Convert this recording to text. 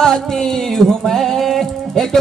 आती हूँ मैं एक।